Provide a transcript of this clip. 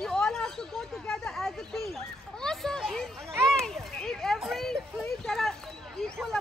You all have to go together as a team. Also, in every tree there are equal.